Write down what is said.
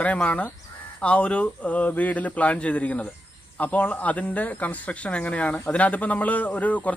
ഇത്രയുമാണ് ആ ഒരു വീടിൽ പ്ലാൻ ചെയ്തിരിക്കുന്നത്. അപ്പോൾ അതിന്റെ കൺസ്ട്രക്ഷൻ എങ്ങനെയാണ്, അതിനകത്തിപ്പോൾ നമ്മൾ ഒരു കുറച്ച്